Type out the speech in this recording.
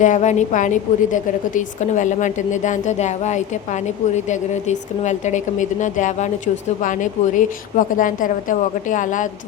దేవాని పానీపూరి దగ్గరకు తీసుకుని వెళ్ళమంటుంది. దాంతో దేవా అయితే పానీపూరి దగ్గర తీసుకుని వెళ్తాడు. ఇక మిథున దేవాను చూస్తూ పానీపూరి ఒకదాని తర్వాత ఒకటి అలా.